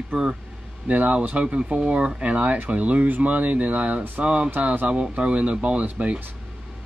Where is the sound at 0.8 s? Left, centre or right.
Right.